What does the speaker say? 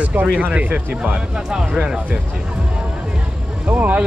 350 baht. 350.